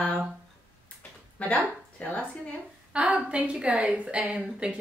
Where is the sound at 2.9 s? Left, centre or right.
Right.